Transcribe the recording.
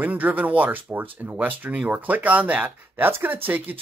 Wind-driven water sports in Western New York. Click on that. That's going to take you